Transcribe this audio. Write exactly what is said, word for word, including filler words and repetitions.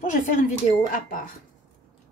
Bon, je vais faire une vidéo à part.